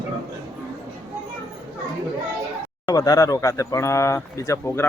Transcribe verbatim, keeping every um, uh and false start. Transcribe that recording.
વધારે રોકાતે, પણ બીજા પ્રોગ્રામ.